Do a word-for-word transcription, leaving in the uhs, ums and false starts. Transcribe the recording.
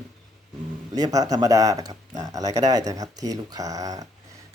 เลี่ยมพระธรรมดานะครับอะไรก็ได้นะครับที่ลูกค้า